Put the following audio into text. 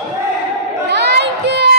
19.